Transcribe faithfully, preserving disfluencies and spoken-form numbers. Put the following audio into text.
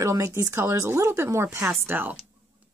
It'll make these colors a little bit more pastel.